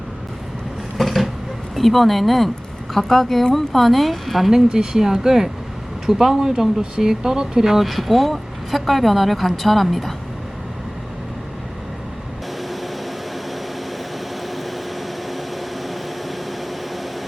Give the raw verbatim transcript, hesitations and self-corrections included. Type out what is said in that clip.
이번에는 각각의 홈판에 만능지 시약을 두 방울 정도씩 떨어뜨려 주고 색깔 변화를 관찰합니다.